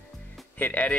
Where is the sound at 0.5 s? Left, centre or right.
Left.